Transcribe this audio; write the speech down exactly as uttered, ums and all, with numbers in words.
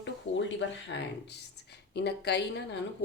To hold your hands. ನಿನ್ನ ಕೈನ ನಾನು.